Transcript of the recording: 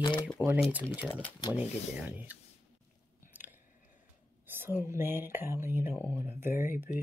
Yay or nay to each other when they get down here. So Matt and Colleen are on a very beautiful.